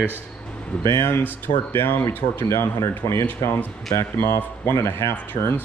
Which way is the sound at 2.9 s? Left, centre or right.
Left.